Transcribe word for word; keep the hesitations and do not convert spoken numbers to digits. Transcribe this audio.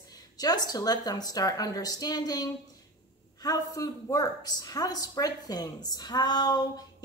just to let them start understanding how food works, how to spread things, how